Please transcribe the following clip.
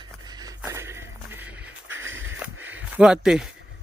Wate.